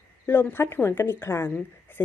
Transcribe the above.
ลมพัดหวนกันอีกครั้ง